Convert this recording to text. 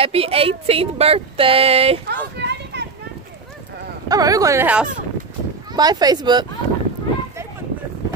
Happy 18th birthday. All right, we're going in the house. Bye, Facebook.